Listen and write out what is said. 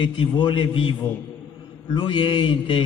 Ti vuole vivo. Lui è in te.